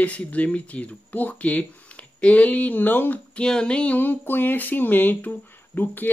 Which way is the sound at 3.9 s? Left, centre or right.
Left.